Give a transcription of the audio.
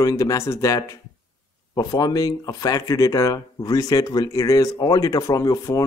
Showing the message that performing a factory data reset will erase all data from your phone.